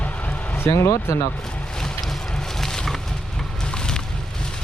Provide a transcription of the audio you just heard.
เสียงรถสนอก